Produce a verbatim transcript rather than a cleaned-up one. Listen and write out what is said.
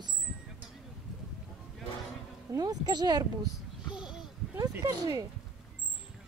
Ну, скажи арбуз. Ну, скажи.